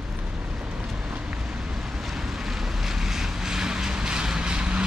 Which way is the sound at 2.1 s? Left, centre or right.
Centre.